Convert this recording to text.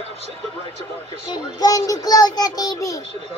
She's going to close the TV.